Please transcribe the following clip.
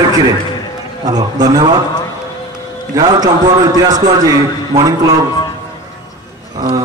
Hello, ଧନ୍ୟବାଦ। ଯାହା ଚମ୍ପୁଆର ଇତିହାସକୁ ଆଜି ମର୍ଣ୍ଣିଂ କ୍ଲବ।